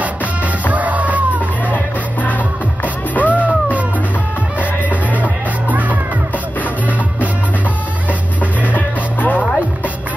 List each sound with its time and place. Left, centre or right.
0.7 s music: right
2.2 s music: left
5.1 s music: right
8.7 s music: left